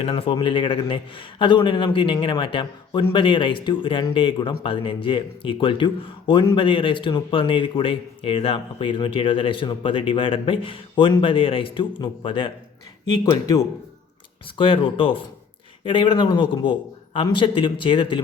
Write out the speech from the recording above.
എന്ന ഫോമിലല്ലേ കിടക്കുന്നത്? അതുകൊണ്ട് തന്നെ നമുക്ക് ഇതിനെ എങ്ങനെ മാറ്റാം? 9 raise to 2 ഗുണം 15 equal to 9 raise to 30 എന്ന് എഴുതി കൂടെ? എഴുതാം. അപ്പോൾ 270 raise to 30 divided by 9 raise to 30 equal to square root of, എടാ, ഇവിടെ നമ്മൾ നോക്കുമ്പോൾ അംശത്തിലും ഛേദത്തിലും.